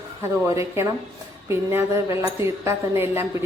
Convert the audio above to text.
അത് ഉരയ്ക്കണം. പിന്നെ അത് വെള്ളത്തിൽ ഇട്ടാൽ തന്നെ എല്ലാം.